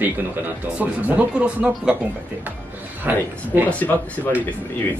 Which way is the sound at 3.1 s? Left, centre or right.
Right.